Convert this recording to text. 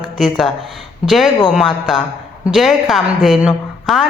भक्तीचा. जय गोमाता, जय कामधेनू. आणि.